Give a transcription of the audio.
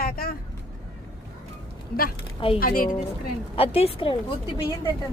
అయ్యో, అది తీసుకురండి. ఉత్తి బియ్యం తింటుంది.